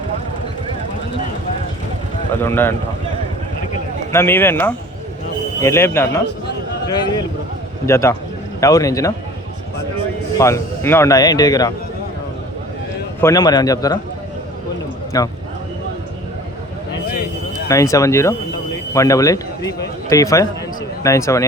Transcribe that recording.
10 ఉన్నాయంట. నా మీవేనా? ఎట్లా చెప్పినారనా జత? ఎవరు నుంచినా? పాలు ఇంకా ఉన్నాయా ఇంటి దగ్గర? ఫోన్ నెంబర్ ఏమైనా చెప్తారా? 9701883597.